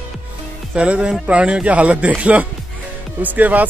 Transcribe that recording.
पहले तो इन प्राणियों की हालत देख लो, उसके बाद।